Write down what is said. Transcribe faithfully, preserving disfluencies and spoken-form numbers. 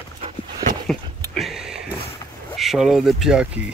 Szalone piaki.